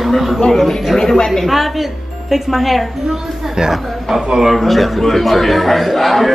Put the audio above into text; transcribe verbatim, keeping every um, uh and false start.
Give me the weapon. I haven't fixed my hair. Yeah. I thought I remembered She has to fix her hair.